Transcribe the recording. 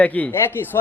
একই। একই।